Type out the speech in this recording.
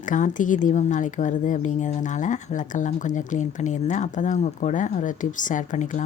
கார்த்திகை தீபம் நாளைக்கு வருது அப்படிங்கிறதுனால விளக்கெல்லாம் கொஞ்சம் க்ளீன் பண்ணியிருந்தேன். அப்போ தான் உங்கள் கூட ஒரு டிப்ஸ் ஷேர் பண்ணிக்கலாம்.